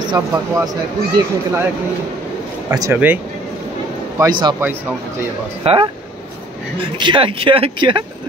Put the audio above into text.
सब बकवास है, कोई देखने के लायक नहीं है। अच्छा भाई, पैसा पैसा होना चाहिए बस। हाँ? क्या क्या क्या?